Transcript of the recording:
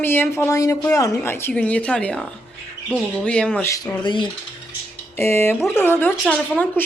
Bir yem falan yine koyar mıyım? Ha, 2 gün yeter ya. Dolu dolu yem var işte orada, yiyin. Burada da 4 tane falan kuş.